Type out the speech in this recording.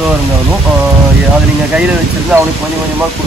இருந்தாலும் அதை நீங்கள் கையில் வச்சுருந்து அவனுக்கு கொஞ்சம் கொஞ்சமாக.